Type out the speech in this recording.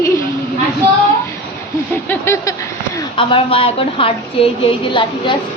আমার মা এখন হাঁটছে, এই যে লাঠিটা।